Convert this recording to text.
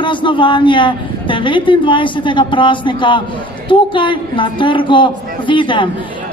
Praznovanje 29. praznika tukaj na trgu Videm.